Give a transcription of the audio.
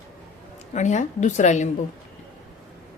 आणि हा दुसरा लिंबू.